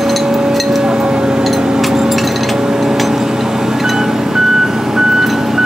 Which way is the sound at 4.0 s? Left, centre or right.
Centre.